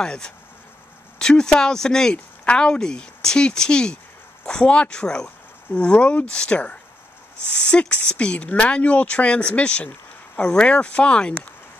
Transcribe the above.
2008 Audi TT Quattro Roadster, 6-speed manual transmission, a rare find.